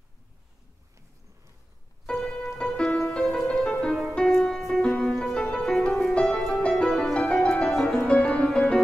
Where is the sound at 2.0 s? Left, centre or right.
Centre.